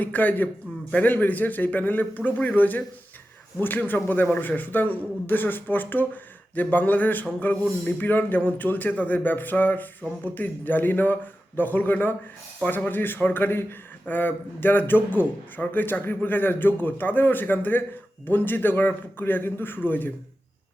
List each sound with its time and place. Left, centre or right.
0.0 s a man's voice: left